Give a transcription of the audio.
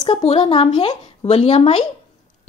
इसका पूरा नाम है वलियामाई।